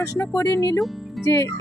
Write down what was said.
প্রশ্ন করি নীলু যে।